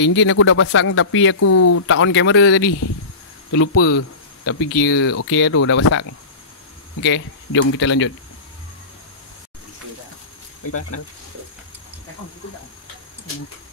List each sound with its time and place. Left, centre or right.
0.0 s speech: left
10.6 s speech: left